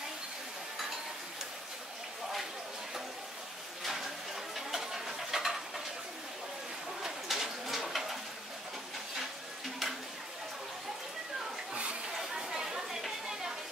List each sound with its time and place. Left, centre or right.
3.8 s a sound: centre
4.6 s stir: centre
7.0 s bird: centre
11.7 s chatter: right
12.1 s chatter: centre